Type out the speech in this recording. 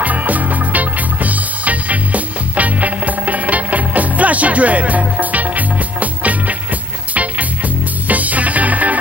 Flash it dread.